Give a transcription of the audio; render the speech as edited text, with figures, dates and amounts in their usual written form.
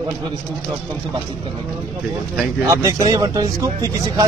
124scoop.com से बातचीत करने के लिए। ठीक है, thank you. आप देखते रहिए 124 स्कूप, फिर किसी खास।